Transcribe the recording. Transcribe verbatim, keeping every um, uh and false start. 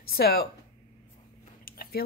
So I feel